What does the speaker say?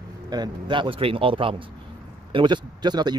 And then that was creating all the problems. And it was just enough that you